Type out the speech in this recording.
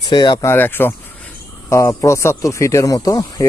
আপনার 175 ফিটের মতো।